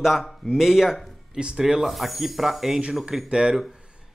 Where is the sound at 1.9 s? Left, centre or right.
Centre.